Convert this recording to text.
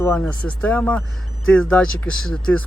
Система, датчики тиску.